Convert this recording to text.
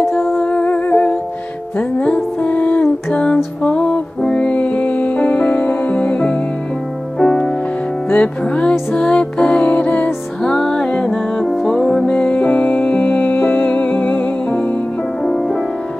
To learn that nothing comes for free. The price I paid is high enough for me.